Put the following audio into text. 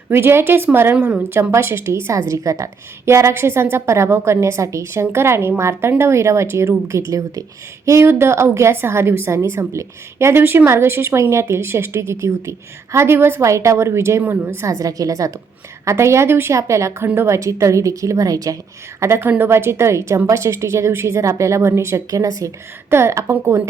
विजयाचे स्मरण म्हणून चंपाषष्ठी साजरी करतात. या राक्षसांचा पराभव करण्यासाठी शंकराने मार्तंड भैरवाचे रूप घेतले होते. हे युद्ध अवघ्या 6 दिवसांनी संपले. या दिवशी मार्गशीर्ष महिन्यातील षष्ठी तिथी होती. हा दिवस वाईटावर विजय म्हणून साजरा केला जातो. आता या दिवशी आपल्याला खंडोबाची तळी देखील भरायची आहे. आता खंडोबाची तळी चंपाषष्ठीच्या दिवशी जर आपल्याला भरणे शक्य नसेल तर आपण कोणत्या